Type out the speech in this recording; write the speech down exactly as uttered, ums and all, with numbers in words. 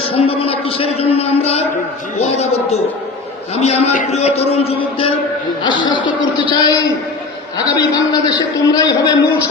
সম্ভাবনা কিসের জন্য আমরা ওয়াদাবদ্ধ। আমি আমার প্রিয় তরুণ যুবকদের আশ্বস্ত করতে চাই, আগামী বাংলাদেশে তোমরাই হবে মূল।